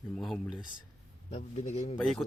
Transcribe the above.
Yung mga homeless. Dapat binigay mo yung Paikot.